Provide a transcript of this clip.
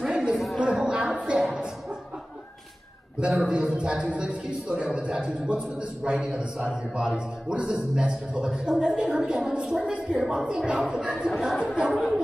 This is my whole outfit. But then it reveals the tattoos. Like, can you slow down with the tattoos? What's with this writing on the side of your bodies? What is this message? Like, I'll never get hurt again. I'm destroying my spirit.